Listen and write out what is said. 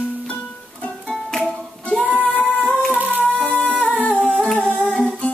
Just.